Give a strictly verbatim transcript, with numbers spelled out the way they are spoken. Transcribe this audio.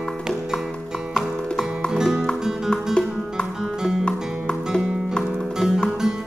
(no speech)